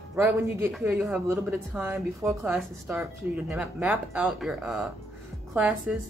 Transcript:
Right when you get here, you'll have a little bit of time before classes start for you to map out your classes.